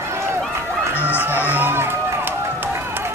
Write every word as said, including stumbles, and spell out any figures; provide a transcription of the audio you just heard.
Inside.